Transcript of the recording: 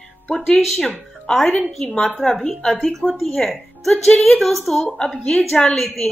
Potassium, iron की मात्रा भी अधिक होती है। तो चलिए दोस्तों, अब ये जान लेते